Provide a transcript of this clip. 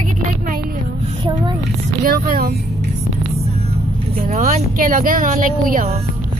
It like Miley, oh. Ganon kayo. Ganon. Kelo, ganon, like kuya, oh.